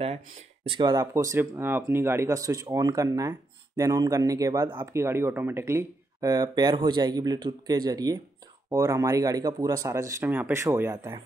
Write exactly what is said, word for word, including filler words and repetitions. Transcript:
है। इसके बाद आपको सिर्फ अपनी गाड़ी का स्विच ऑन करना है। Then on करने के बाद आपकी गाड़ी ऑटोमेटिकली पेयर हो जाएगी ब्लूटूथ के ज़रिए और हमारी गाड़ी का पूरा सारा सिस्टम यहाँ पे शो हो जाता है।